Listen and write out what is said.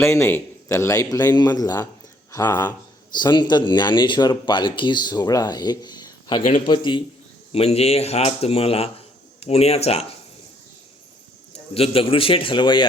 Line आहे, त्या लाईफलाईनमधला हा संत ज्ञानेश्वर पालखी सोहळा आहे. हा गणपती म्हणजे हा तुम्हाला पुण्याचा जो दगडूशेठ हलवाई.